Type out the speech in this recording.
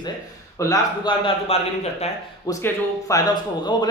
है। और लास्ट दुकानदार जो बार्गेनिंग करता है उसके जो फायदा उसको होगा वो।